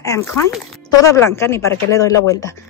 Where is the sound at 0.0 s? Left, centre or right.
Centre.